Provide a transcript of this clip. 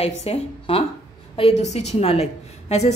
Type से, हाँ। और ये दूसरी छिनालाई ऐसे।